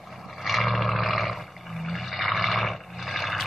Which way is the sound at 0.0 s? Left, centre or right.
Centre.